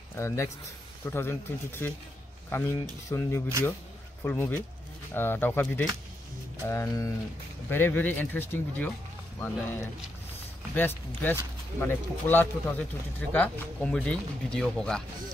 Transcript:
Next 2023 coming soon new video, full movie, Daokha Bidai, and very very interesting video, माने best best माने popular 2023 का comedy video होगा।